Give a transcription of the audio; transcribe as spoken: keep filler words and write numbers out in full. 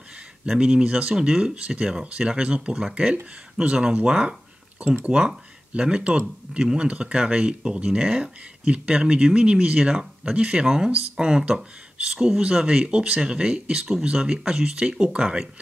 La minimisation de cette erreur. C'est la raison pour laquelle nous allons voir comme quoi la méthode du moindre carré ordinaire, il permet de minimiser la, la différence entre ce que vous avez observé et ce que vous avez ajusté au carré.